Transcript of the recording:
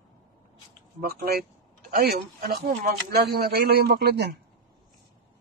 Backlight. Ay, anak ko, laging nakailaw yung backlight niyan.